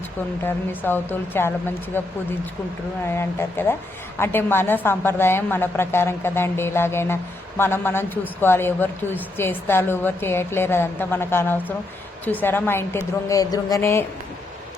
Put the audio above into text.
పూజించుకుంటారు. మీ సౌతులు చాలా మంచిగా పూజించుకుంటారు అని అంటారు కదా. అంటే మన సాంప్రదాయం మన ప్రకారం కదండి. ఎలాగైనా మనం మనం చూసుకోవాలి. ఎవరు చూసి చేస్తారు, ఎవరు చేయట్లేరు, అదంతా మనకు అనవసరం. చూసారా, మా ఇంటి ఎదురుగానే.